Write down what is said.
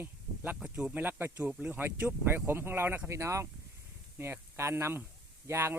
รักกระจูบไม่รักกระจูบหรือหอยจุ๊บหอยขมของเรานะครับพี่น้อง เนี่ยการนำยาง